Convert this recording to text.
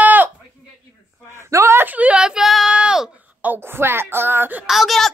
No, actually, I fell! Oh, crap. I'll get up.